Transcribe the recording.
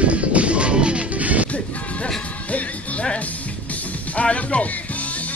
2, 6, 7, 8, 9. All right, let's go.